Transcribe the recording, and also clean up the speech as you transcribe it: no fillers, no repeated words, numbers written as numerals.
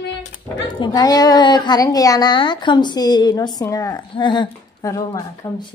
ओमफ्रायो कारेन्ट गैयाना, खोमसि न' सिङा रुमा खोमसि।